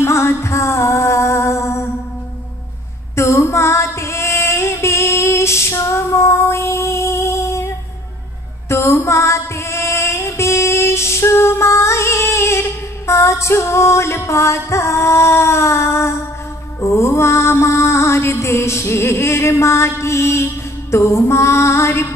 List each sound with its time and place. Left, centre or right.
0.0 s music: left
3.2 s female singing: left
16.8 s music: left